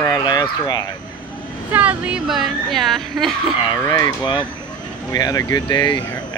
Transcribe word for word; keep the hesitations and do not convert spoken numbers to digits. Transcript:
Our last ride. Sadly, but yeah. All right, well, we had a good day.